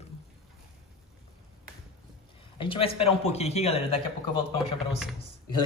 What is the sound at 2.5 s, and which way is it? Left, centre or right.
A man's voice, centre.